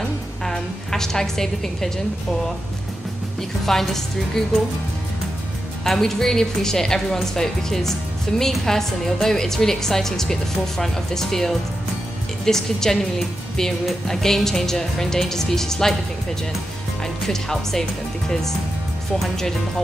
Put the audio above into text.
Hashtag Save the Pink Pigeon, or you can find us through Google. And we'd really appreciate everyone's vote because for me personally, although it's really exciting to be at the forefront of this field, this could genuinely be a game changer for endangered species like the pink pigeon and could help save them, because 400 in the whole